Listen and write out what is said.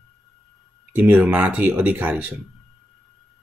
तिमीहरूमाथि अधिकारी छन्।